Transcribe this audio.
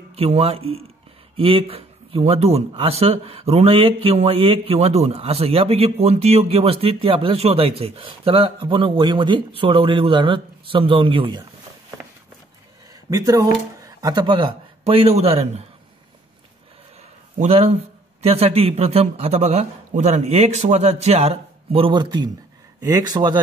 किंवा 1 किंवा 2 असं, ऋण 1 किंवा 1 किंवा 2 असं यापैकी कोणती योग्य बसते ते आपल्याला शोधायचं आहे. चला आपण वहीमध्ये सोडवलेली उदाहरणं समजावून घेऊया. मित्र हो, आता बघा पहिलं उदाहरण त्यासाठी प्रथम आता बघा उदाहरण x वजा 4 बरोबर 3, x वजा.